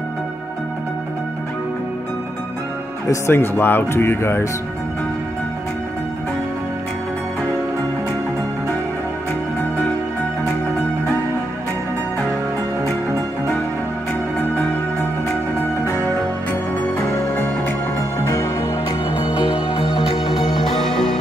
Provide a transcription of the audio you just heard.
This thing's loud to you guys.